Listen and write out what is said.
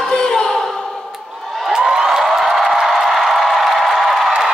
It all.